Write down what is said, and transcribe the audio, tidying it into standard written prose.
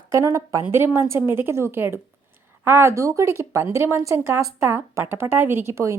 పక్కనున్న పందిరి మంచం మీదకి దూకాడు. ఆ దూకుడికి పందిరి మంచం కాస్త పటపటా విరిగిపోయింది.